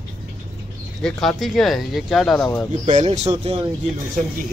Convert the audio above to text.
ये खाती क्या है? ये क्या डाला हुआ है? ये पैलेट्स होते हैं और इनकी लूसन की।